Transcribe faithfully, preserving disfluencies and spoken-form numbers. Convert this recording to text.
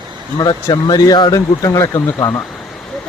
നമ്മുടെ ചെമ്മരിയാടും കൂട്ടങ്ങളൊക്കെ ഒന്ന് കാണാം.